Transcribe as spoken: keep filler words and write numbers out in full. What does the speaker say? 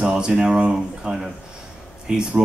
In our own kind of Heath.